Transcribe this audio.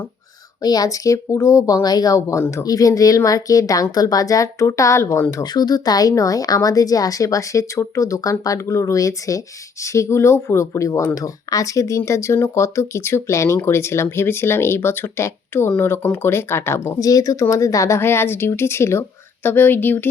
ওই আজকে পুরো বঙ্গাইগাঁও বন্ধ, even rail market, ডাংতল বাজার টোটাল বন্ধ। শুধু তাই নয়, আমাদের যে আশেপাশে ছোট্ট দোকানপাটগুলো রয়েছে সেগুলোও পুরোপুরি বন্ধ। আজকের দিনটার জন্য কত কিছু প্ল্যানিং করেছিলাম, ভেবেছিলাম এই বছরটা একটু অন্যরকম করে কাটাবো। যেহেতু তোমাদের দাদাভাই আজ ডিউটি ছিল, তবে ওই ডিউটি।